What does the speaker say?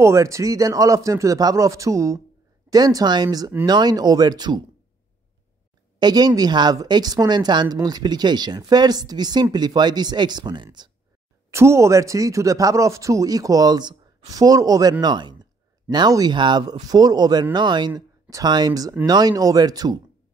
Over 3, then all of them to the power of 2, then times 9 over 2. Again, we have exponent and multiplication. First, we simplify this exponent. 2 over 3 to the power of 2 equals 4 over 9. Now we have 4 over 9 times 9 over 2.